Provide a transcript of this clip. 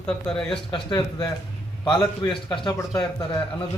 ಇರ್ತಾರೆ, ಎಷ್ಟು ಕಷ್ಟ ಇರ್ತದೆ, ಪಾಲಕರು ಎಷ್ಟು ಕಷ್ಟಪಡ್ತಾ ಇರ್ತಾರೆ ಅನ್ನೋದನ್ನ.